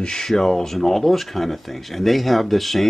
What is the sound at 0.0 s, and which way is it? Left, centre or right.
Speech, centre.